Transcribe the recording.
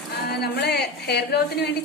നമ്മളെ ഹെയർ ഗ്രോത്തിന് വേണ്ടി.